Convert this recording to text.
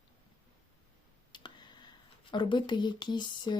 Робити якісь.